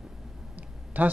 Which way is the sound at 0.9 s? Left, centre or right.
Right.